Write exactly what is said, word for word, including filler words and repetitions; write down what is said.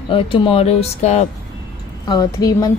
Tomorrow उसका three month.